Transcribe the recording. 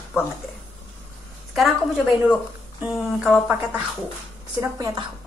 banget ya. Sekarang aku mau cobain dulu. Kalau pakai tahu. Di sini aku punya tahu.